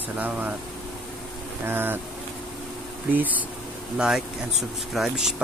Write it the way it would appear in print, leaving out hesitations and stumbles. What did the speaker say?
Salamat. At please like and subscribe.